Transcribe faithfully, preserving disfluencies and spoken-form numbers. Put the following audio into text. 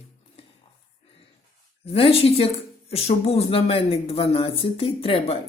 Значить, як, щоб був знаменник дванадцять, треба.